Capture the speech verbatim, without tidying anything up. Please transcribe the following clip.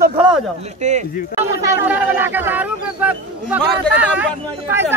खड़ा हो जाओ। वाला का दारू। पैसा।